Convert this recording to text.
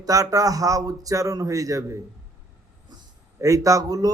তাটা হা উচ্চারণ হয়ে যাবে। এই তাগুলো।